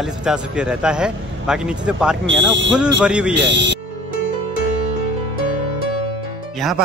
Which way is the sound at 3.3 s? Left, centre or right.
Right.